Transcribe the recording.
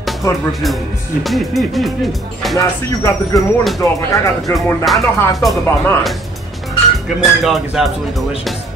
Hood Reviews. Now I see you got the Good Morning Dog, like I got the Good Morning Dog. I know how I felt about mine. Good Morning Dog is absolutely delicious.